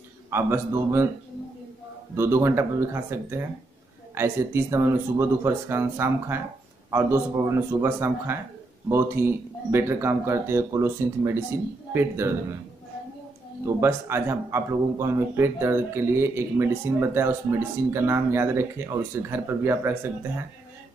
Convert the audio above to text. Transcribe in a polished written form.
आप बस 2-2 घंटा पर भी खा सकते हैं। ऐसे 30 नंबर में सुबह दोपहर शाम खाएं और 200 पावर में सुबह शाम खाएं। बहुत ही बेटर काम करते हैं कोलोसिंथ मेडिसिन पेट दर्द में। तो बस आज हम आप लोगों को हमें पेट दर्द के लिए एक मेडिसिन बताया, उस मेडिसिन का नाम याद रखें और उसे घर पर भी आप रख सकते हैं।